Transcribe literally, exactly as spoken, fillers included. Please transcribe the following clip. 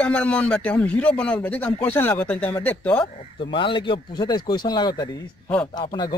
हमर मन बाटे, हम हीरो बनल बा। देख हम कैसन लागत त हमर देख तो। अब तो मान ले कि अब पूछत है क्वेश्चन लागत तारी। हाँ। तो अपना।